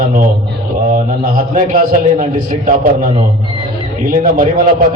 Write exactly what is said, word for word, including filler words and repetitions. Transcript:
ನಾನು ಆ, ನನ್ನ ಹತ್ತನೇ ಕ್ಲಾಸಲ್ಲಿ ನಾನು ಡಿಸ್ಟ್ರಿಕ್ಟ್ ಟಾಪರ್ ನಾನು. ಇಲ್ಲಿಂದ ಮರಿಮಲ್ಲಪ್ಪ.